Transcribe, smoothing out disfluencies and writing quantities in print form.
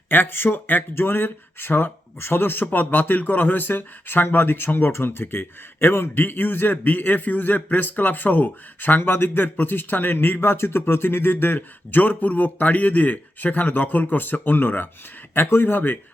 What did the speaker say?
101 জনের সদস্যপদ বাতিল করা হয়েছে সাংবাদিক সংগঠন থেকে এবং ডিইউজে, বিএফইউজে, প্রেস ক্লাব সহ সাংবাদিকদের প্রতিষ্ঠানের নির্বাচিত প্রতিনিধিদের জোরপূর্বক তাড়িয়ে দিয়ে সেখানে দখল করছে অন্যরা। একইভাবে